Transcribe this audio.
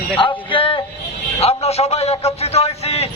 আজকে আমরা সবাই একত্রিত হয়েছি।